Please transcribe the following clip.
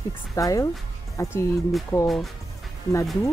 Style ati niko na do.